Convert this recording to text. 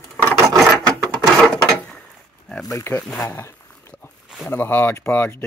That'd be cutting high. So kind of a hodgepodge.